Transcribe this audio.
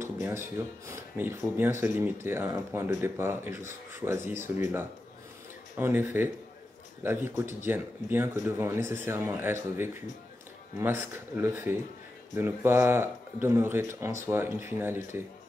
Bien sûr, mais il faut bien se limiter à un point de départ et je choisis celui-là. En effet, la vie quotidienne, bien que devant nécessairement être vécue, masque le fait de ne pas demeurer en soi une finalité.